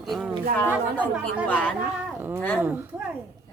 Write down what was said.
กินข้าวก็ต้องกินหวาน อ๋อ ถ้วย